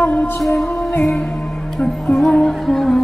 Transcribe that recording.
见你的辜负。